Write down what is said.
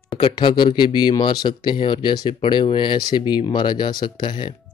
इकट्ठा करके भी मार सकते हैं और जैसे पड़े हुए हैं ऐसे भी मारा जा सकता है।